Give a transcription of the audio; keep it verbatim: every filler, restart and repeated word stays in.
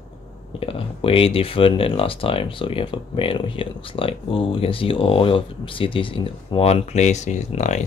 Yeah, way different than last time. So you have a menu here, looks like. Oh, you can see all your cities in one place, which is nice.